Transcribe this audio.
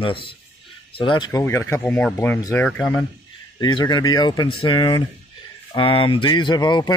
This. So that's cool. We got a couple more blooms there coming. These are going to be open soon. These have opened.